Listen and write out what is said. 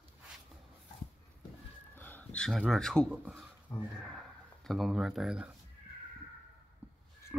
身上有点臭，在笼子里面待着。